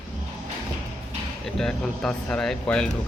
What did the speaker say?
এটা এখন তার ছাড়াই কয়েল।